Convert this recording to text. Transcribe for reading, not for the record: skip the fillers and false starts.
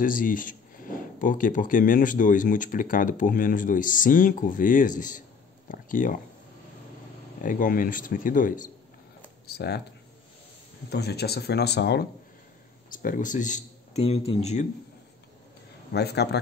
Existe. Por quê? Porque menos 2 multiplicado por menos 2 5 vezes, tá aqui, ó, é igual a menos 32, certo? Então, gente, essa foi a nossa aula. Espero que vocês tenham entendido. Vai ficar para